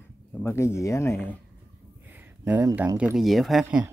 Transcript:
Ba cái dĩa này nữa em tặng cho cái dĩa phát ha.